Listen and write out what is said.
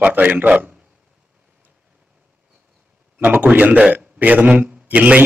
பார்த்தாய் என்றால் நமக்குள் எந்த பேதமும் இல்லை.